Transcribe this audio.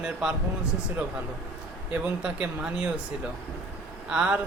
পারফরমেন্সও ছিল ভালো এবং তাকে মানিয়েও ছিল। আর।